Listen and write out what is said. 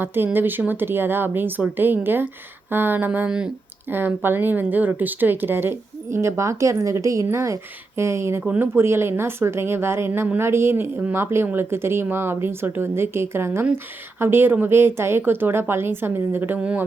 மற்ற எந்த விஷயமும் தெரியாதா அப்படின்னு சொல்லிட்டு இங்கே நம்ம பழனி வந்து ஒரு ட்விஸ்ட்டு வைக்கிறாரு. இங்கே பாக்கியா இருந்துக்கிட்டு என்ன எனக்கு ஒன்றும் புரியலை, என்ன சொல்கிறீங்க, வேறு என்ன முன்னாடியே மாப்பிள்ளையை உங்களுக்கு தெரியுமா அப்படின்னு சொல்லிட்டு வந்து கேட்குறாங்க. அப்படியே ரொம்பவே தயக்கத்தோட பழனிசாமி இருந்துக்கிட்டு.